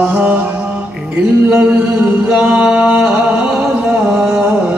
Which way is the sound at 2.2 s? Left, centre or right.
Centre.